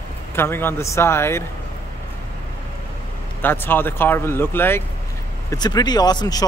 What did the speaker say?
Coming on the side, that's how the car will look like. It's a pretty awesome shot.